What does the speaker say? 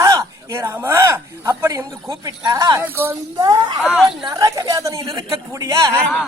ஏ ராமா அப்படி என்று கூப்பிட்டார். நரக வேதனையில் இருக்கக்கூடிய.